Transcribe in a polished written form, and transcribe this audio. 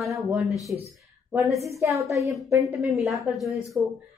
हमारा वर्निशेस। वर्निशेस क्या होता है, ये पेंट में मिलाकर जो है इसको